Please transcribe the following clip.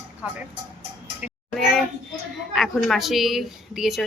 খাবে। এখন মাসি দিয়েছে।